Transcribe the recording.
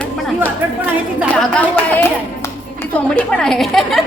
पण ती वाकड पण आहे, ती आगाऊ आहे, ती चोंबडी पण आहे.